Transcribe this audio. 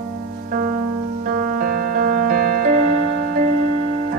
(no speech)